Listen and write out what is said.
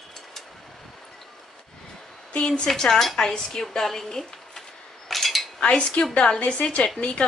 3 से 4 ice cube डालेंगे। Ice cube डालने से चटनी का